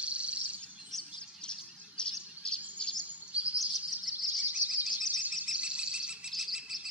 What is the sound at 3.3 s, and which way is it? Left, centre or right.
Bird vocalization, right.